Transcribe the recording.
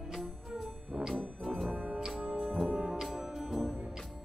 (no speech)